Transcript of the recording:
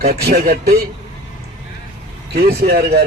కక్ష కట్టి కేసీఆర్ గారు.